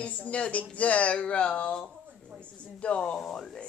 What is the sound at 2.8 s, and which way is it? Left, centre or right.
Speech, left.